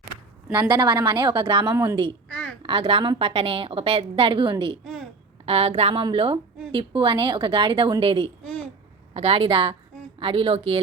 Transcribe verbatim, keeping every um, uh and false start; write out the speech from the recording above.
నందనవనం అనే ఒక గ్రామం ఉంది. ఆ గ్రామం పక్కనే ఒక పెద్ద అడవి ఉంది. ఆ గ్రామంలో టిప్పు అనే ఒక గాడిద ఉండేది. ఆ గాడిద అడవిలోకి.